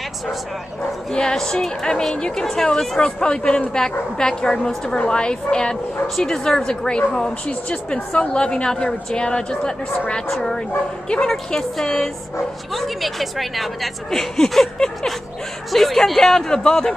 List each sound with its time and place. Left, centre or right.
1.1 s a woman's voice: centre
12.7 s a woman's voice: centre